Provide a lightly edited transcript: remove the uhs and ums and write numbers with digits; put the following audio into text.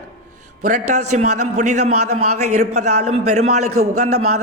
புரட்டாசி மாதம் புனித மாதமாக இருப்பதாலும் பெருமாளுக்கு உகந்த மாதம்.